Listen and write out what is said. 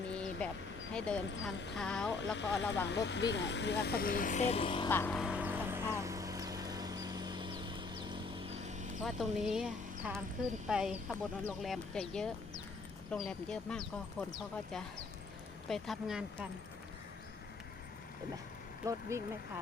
มีแบบให้เดินทางเท้า แล้วก็ระหว่างรถวิ่งอ่ะที่ว่าเขามีเส้นปะข้างๆ เพราะว่าตรงนี้ทางขึ้นไปข้างบนโรงแรมจะเยอะ โรงแรมเยอะมากก็คนเขาก็จะไปทำงานกัน เห็นไหมรถวิ่งไม่ผ่าน